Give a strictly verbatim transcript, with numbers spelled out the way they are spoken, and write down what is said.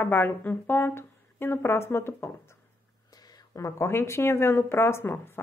Trabalho um ponto e no próximo outro ponto. Uma correntinha, venho no próximo, ó,